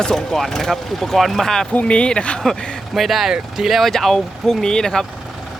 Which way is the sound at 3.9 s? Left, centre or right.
Centre.